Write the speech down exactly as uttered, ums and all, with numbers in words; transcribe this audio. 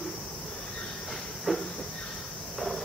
(no speech)